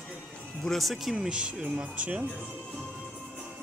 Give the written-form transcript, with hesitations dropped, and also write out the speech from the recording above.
Burası kimmiş Irmakçığım?